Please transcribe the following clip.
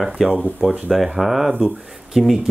Que algo pode dar errado, que Miguel